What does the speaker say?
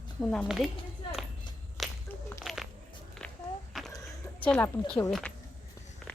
उन्हामध्ये. चल, आपण खेळूया.